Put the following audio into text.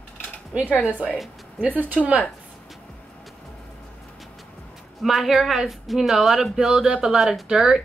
Let me turn this way. This is 2 months. My hair has, you know, a lot of buildup, a lot of dirt.